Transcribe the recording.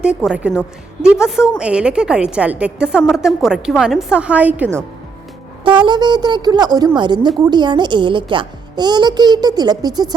കുറയ്ക്കുന്നു. ദിവസവും ഏലക്ക കഴിച്ചാൽ രക്തസമ്മർദ്ദം കുറയ്ക്കുവാനും സഹായിക്കുന്നു. തലവേദനയ്ക്കുള്ള ഒരു മരുന്ന് കൂടിയാണ് ഏലക്ക. ഏലക്കയിട്ട് തിളപ്പിച്ച